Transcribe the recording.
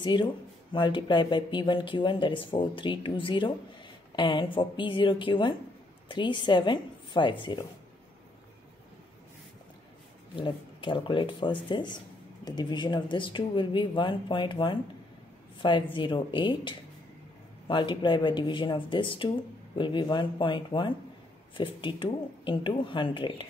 0 multiply by P1 Q1, that is 4320, and for P0 Q1 3750. Let's calculate first this. The division of this two will be 1.1508 multiplied by division of this two will be 1.152 into 100.